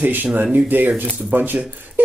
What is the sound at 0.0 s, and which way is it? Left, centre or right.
Speech, right.